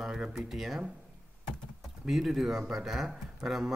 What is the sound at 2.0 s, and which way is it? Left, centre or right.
Speech, centre.